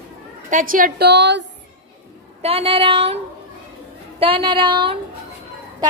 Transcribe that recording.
Touch your toes. Turn around. Turn around.